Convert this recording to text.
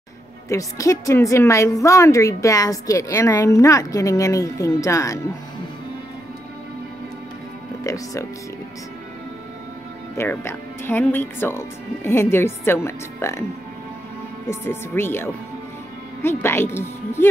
There's kittens in my laundry basket and I'm not getting anything done. But they're so cute. They're about 10 weeks old and they're so much fun. This is Rio. Hi, Bitey.